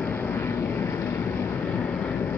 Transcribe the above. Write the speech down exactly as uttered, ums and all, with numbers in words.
(no speech)